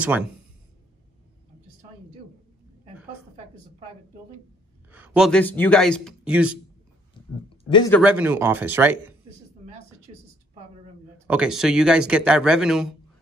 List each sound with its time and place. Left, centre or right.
4.9 s a man's voice: centre
7.7 s speech: centre
8.0 s speech: centre
9.8 s a sound: centre
11.2 s speech: centre